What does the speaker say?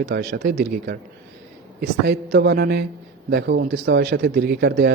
তয়ের সাথে দীর্ঘিকার। স্থায়িত্ব বানানে দেখো অন্ত্যেষ্টি অয়ের সাথে দীর্ঘিকার দেয়া।